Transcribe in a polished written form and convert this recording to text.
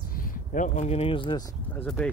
Yeah, I'm gonna use this as a base.